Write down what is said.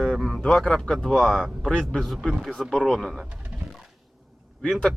2.2. Проїзд без зупинки заборонено. Він так.